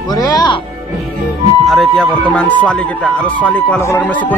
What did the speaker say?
আৰু এতিয়া বৰ্তমান ছোৱালীকেইটা, আৰু ছোৱালী কোৱাৰ লগে লগে মই চকু।